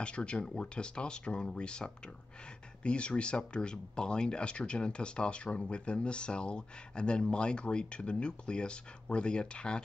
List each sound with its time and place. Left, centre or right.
0.0 s speech: left